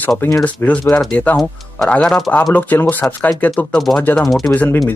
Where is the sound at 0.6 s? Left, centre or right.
Left.